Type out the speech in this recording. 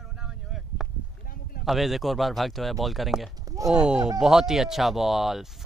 अवेज एक और बार भागते हुए बॉल करेंगे। ओ बहुत ही अच्छा बॉल।